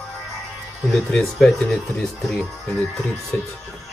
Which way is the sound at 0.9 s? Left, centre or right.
Centre.